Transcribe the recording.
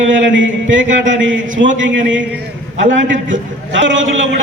అని, పేకాట అని, స్మోకింగ్ అని, అలాంటి రోజుల్లో కూడా.